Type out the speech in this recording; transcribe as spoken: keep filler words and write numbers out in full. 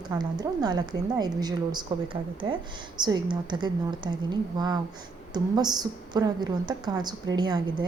ಕಾಲಾದರೆ ಒಂದು ನಾಲ್ಕರಿಂದ ಐದು ವಿಷಲ್ ಓಡಿಸ್ಕೋಬೇಕಾಗತ್ತೆ. ಸೊ ಈಗ ನಾವು ತೆಗೆದು ನೋಡ್ತಾ ಇದ್ದೀನಿ. ವಾವ್, ತುಂಬ ಸೂಪರಾಗಿರುವಂಥ ಕಾಲು ಸೂಪ್ ರೆಡಿ ಆಗಿದೆ.